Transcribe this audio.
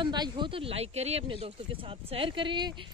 पसंद आई हो तो लाइक करिए, अपने दोस्तों के साथ शेयर करिए।